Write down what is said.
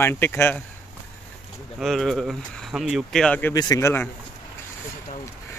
Romantic है और हम यूके आके भी सिंगल हैं।